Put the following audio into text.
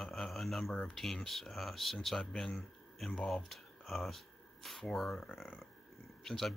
A number of teams since I've been involved since I've